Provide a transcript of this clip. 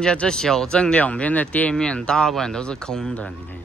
这小镇两边的店面大部分都是空的，你看。